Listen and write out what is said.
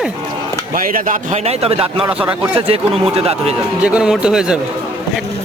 ভাই, এটা দাঁত হয় নাই, তবে দাঁত নড়াচড়া করছে, যে কোনো মুহূর্তে দাঁত হয়ে যাবে। যে কোনো মুহূর্তে হয়ে যাবে।